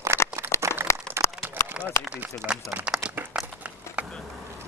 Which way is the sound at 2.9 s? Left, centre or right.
Centre.